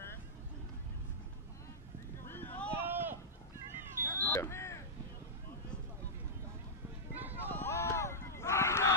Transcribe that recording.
Yeah.